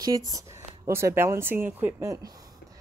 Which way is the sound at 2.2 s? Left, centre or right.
Right.